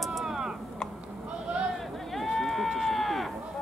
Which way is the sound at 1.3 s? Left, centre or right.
Centre.